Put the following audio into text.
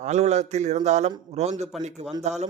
அலுவலகத்தில் இருந்தாலும் ரோந்து பணிக்கு வந்தாலும்.